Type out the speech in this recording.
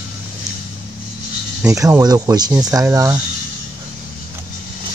你看我的火星塞啦。